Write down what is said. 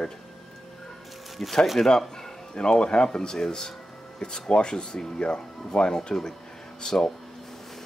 You tighten it up, and all that happens is it squashes the vinyl tubing. So.